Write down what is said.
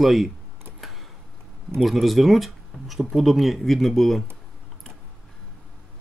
Слои. Можно развернуть, чтобы поудобнее видно было.